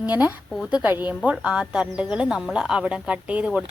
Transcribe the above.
ഇങ്ങനെ പൂത്ത് കഴിയുമ്പോൾ ആ തണ്ടുകൾ നമ്മൾ അവിടെ കട്ട് ചെയ്ത് കൊടുത്ത്.